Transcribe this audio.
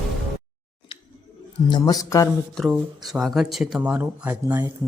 નમસ્કાર મિત્રો, સ્વાગત છે તમારું આજના એક.